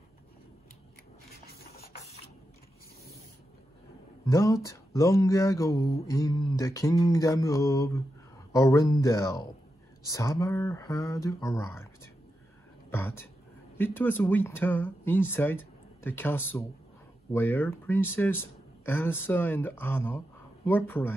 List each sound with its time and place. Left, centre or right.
1.3 s printer: left
4.3 s mantra: centre